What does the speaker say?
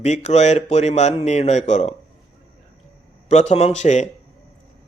বিক্রয়ের পরিমাণ নির্ণয় করো। প্রথম অংশে।